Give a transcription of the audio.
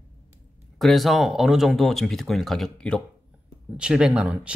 그래서 어느 정도 지금 비트코인 가격 1억 700만 원,